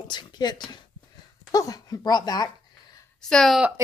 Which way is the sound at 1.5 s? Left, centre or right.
Left.